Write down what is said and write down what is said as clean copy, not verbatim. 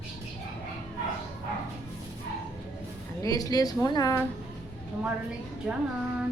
Linis-linis muna. Tumaralik dyan.